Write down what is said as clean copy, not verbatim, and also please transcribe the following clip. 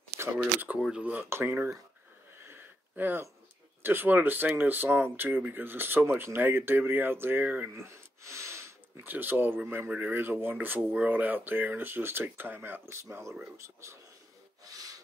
Cover those chords a lot cleaner. Yeah, just wanted to sing this song too because there's so much negativity out there, and just all remember there is a wonderful world out there, and let's just take time out to smell the roses.